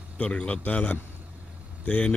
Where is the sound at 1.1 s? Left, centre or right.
Right.